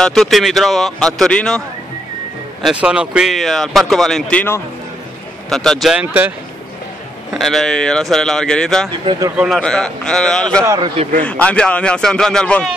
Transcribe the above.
Ciao a tutti, mi trovo a Torino e sono qui al Parco Valentino, tanta gente, e lei è la sorella Margherita. Ti prendo con la star, ti prendo. Andiamo, andiamo, stiamo entrando al.